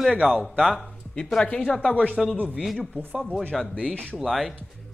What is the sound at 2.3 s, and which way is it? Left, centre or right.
Speech, right.